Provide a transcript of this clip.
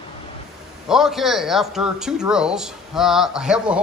Okay, after two drills, I have the hole.